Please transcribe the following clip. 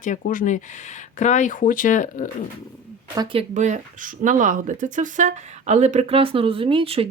Кожний край хоче так якби налагодити це все, але прекрасно розуміють, що